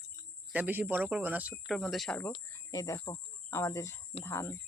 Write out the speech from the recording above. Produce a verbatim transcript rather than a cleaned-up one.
তা বেশি বড় করবো না, ছোট্টর মধ্যে সারবো। এই দেখো আমাদের ধান।